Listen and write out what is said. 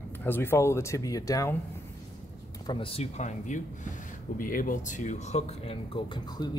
As we follow the tibia down from the supine view, we'll be able to hook and go completely